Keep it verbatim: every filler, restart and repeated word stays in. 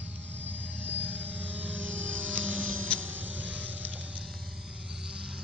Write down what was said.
(no speech)